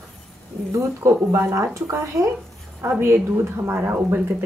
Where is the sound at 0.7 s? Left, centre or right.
Right.